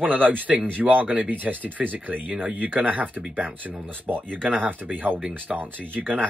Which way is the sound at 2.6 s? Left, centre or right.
Right.